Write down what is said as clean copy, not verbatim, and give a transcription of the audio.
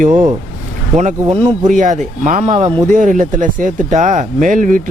ஐயோ, உனக்கு ஒன்றும் புரியாது. மாமாவை முதியோர் இல்லத்தில் சேர்த்துட்டா மேல் வீட்டில்.